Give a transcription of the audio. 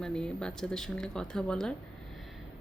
মানে বাচ্চাদের সঙ্গে কথা বলার।